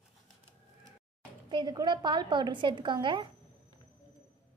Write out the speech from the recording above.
இப்போ இது கூட பால் பவுட்ரு சேர்த்துக்கோங்க.